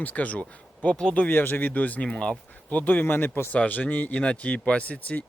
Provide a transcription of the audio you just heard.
Скажу, по плодові я вже відео знімав. Плодові в мене посаджені і на тій пасіці,